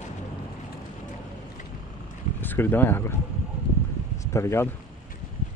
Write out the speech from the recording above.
Escuridão é água. Tá ligado?